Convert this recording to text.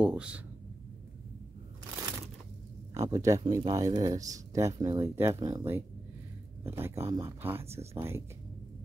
I would definitely buy this. Definitely, definitely. But like all my pots is like.